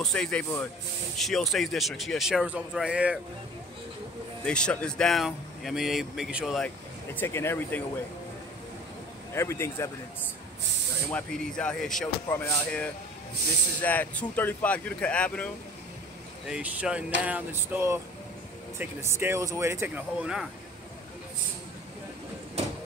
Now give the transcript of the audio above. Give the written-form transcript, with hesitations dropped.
Osage neighborhood, She Osage district. She got sheriff's office right here. They shut this down. You know what I mean? They making sure like they taking everything away. Everything's evidence. You know, NYPD's out here, sheriff department out here. This is at 235 Utica Avenue. They shutting down the store, taking the scales away. They taking the whole nine.